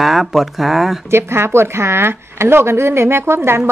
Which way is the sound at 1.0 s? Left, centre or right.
Right.